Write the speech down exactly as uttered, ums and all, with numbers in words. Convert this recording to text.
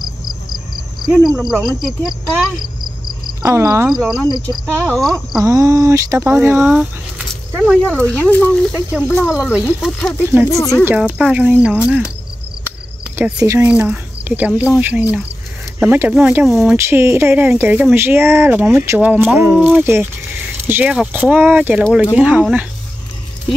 Nhưng nó lòng lòng nó chỉ thiết cá. Ồ ló. Lòng nó chỉ cá ổ. Ồ, chỉ tao bao theo. Cái nó do lùi nhắn non cái chừng lo là lùi nhắn bút theo cái nó chỉ cho ba rồi nó nè. Cho xì rồi nó, cho chấm lon rồi nó. Là mới chấm lon cho muốn chi đây đây chỉ cho mình ria là mà mới chùa mà mó chị ria học khoa chị là lùi nhắn hậu nè.